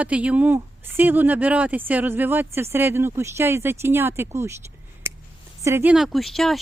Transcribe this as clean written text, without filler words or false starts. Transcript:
Йому силу набиратися, розвиватися всередину куща і затіняти кущ. Середина куща.